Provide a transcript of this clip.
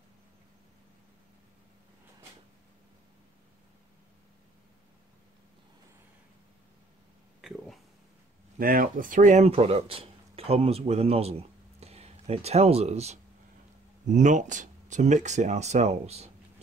Cool. Now, the 3M product comes with a nozzle, and it tells us not to mix it ourselves.